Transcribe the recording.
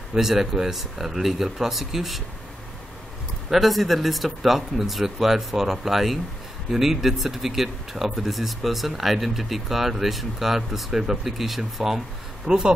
which requires a legal prosecution. Let us see the list of documents required for applying. You need death certificate of the deceased person, identity card, ration card, prescribed application form, proof of